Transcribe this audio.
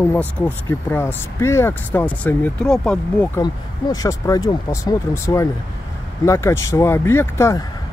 Московский проспект, станция метро под боком. Ну, сейчас пройдем, посмотрим с вами на качество объекта.